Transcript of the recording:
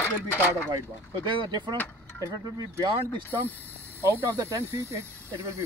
It will be called a wide ball. So there is a difference. If it will be beyond the stump, out of the 10 feet, it will be.